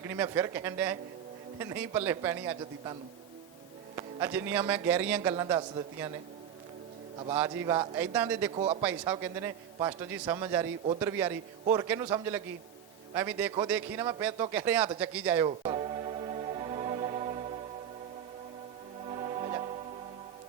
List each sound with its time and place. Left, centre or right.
0.1 s a man's voice: centre
3.9 s a man's voice: centre
7.2 s a man's voice: centre
8.5 s speech: centre
8.8 s a man's voice: centre
15.4 s music: centre
19.0 s music: centre